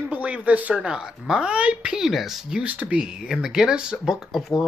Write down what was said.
Believe this or not, my penis used to be in the Guinness Book of World